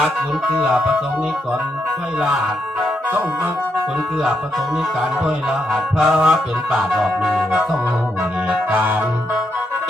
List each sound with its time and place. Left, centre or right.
5.7 s music: centre
8.7 s music: centre